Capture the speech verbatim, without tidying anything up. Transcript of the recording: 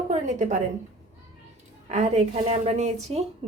করে নিতে পারেন। আর এখানে আমরা নিয়েছি।